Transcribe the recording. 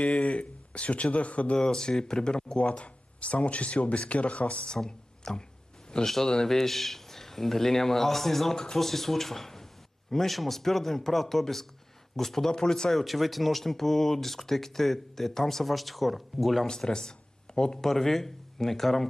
И си отидах да си прибирам колата. Само че си обискирах аз сам там. Защо да не видиш дали няма... Аз не знам какво се случва. Мен ще ме спират да ми правят обиск. Господа полицаи, отивайте нощем по дискотеките, там са вашите хора. Голям стрес. От първи не карам.